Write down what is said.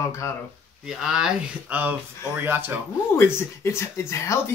Avocado. The eye of Origato. Ooh, it's healthy.